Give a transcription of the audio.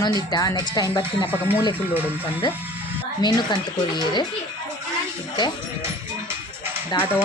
ಒಂದಿತ್ತ next time ಬತ್ತಿನಪಗ ಮೂಲೆ ಕುಲ್ಲೋಡು ಪಂದ್ menu ಕಂತ್ ಕೊರಿಯೆರ್. ಇತ್ತೆ ದಾದ.